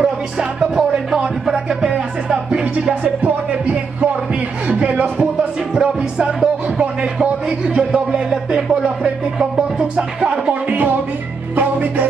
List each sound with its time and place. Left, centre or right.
0.0 s music: right
2.2 s music: right
10.5 s music: right